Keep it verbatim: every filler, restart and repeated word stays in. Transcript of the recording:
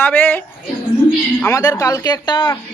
যাবে। আমাদের কালকে একটা।